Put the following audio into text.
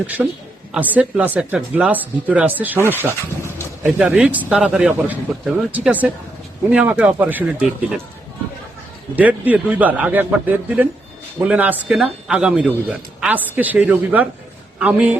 Infection আছে, plus একটা glass ভিতরে আছে, সমস্যা, এটা রিস্ক, তাড়াতাড়ি অপারেশন করতে হবে। ঠিক আছে, উনি আমাকে অপারেশনের ডেট দিলেন। ডেট দিয়ে দুইবার, আগে একবার ডেট দিলেন, বললেন আজকে না আগামী রবিবার। আজকে সেই রবিবার আমি।